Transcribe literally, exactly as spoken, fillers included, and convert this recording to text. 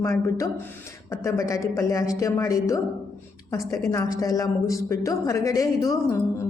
ಮಾಡಿಬಿಟ್ಟು ಮತ್ತು ಬಟಾಟೆ ಪಲ್ಯ ಅಷ್ಟೇ ಮಾಡಿದ್ದು. ಮಸ್ತಾಗಿ ನಾಷ್ಟ ಎಲ್ಲ ಮುಗಿಸ್ಬಿಟ್ಟು ಹೊರಗಡೆ ಇದು.